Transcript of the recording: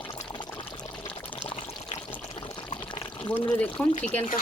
বন্ধুরা দেখুন, চিকেন।